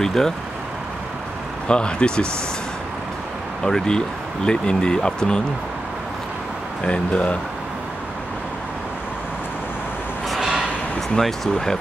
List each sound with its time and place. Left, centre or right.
0.0 s speech: centre
1.7 s speech: centre
3.6 s speech: centre
6.8 s speech: left
10.3 s a sound: centre
11.1 s speech: centre